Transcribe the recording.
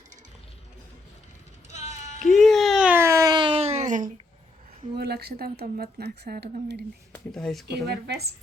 3,94,000 ಮಾಡೀನಿ. ಇದು high score. Your best.